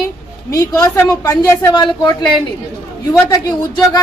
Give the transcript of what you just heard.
మీకోసము పనిచేసే వాళ్ళు కోట్లేయండి. యువతకి ఉద్యోగాలు.